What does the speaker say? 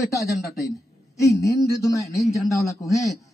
Eta janda taine. Ei nen redo na nen janda wala ko he.